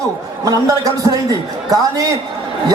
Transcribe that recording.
మనందరం కలిసి అయింది. కానీ.